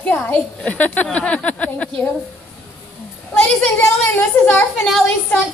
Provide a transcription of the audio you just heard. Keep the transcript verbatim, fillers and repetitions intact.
Guy. Thank you. Ladies and gentlemen, this is our finale stunt.